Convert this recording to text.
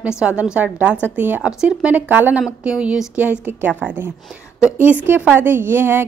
अपने स्वाद अनुसार डाल सकती हैं। अब सिर्फ मैंने काला नमक क्यों यूज़ किया है, इसके क्या फ़ायदे हैं? तो इसके फ़ायदे ये हैं।